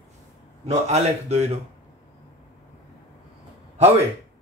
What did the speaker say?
નો આલેખ દોર્યો. હવે.